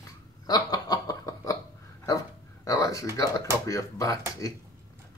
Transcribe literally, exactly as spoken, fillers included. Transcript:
I've, I've actually got a copy of Batty.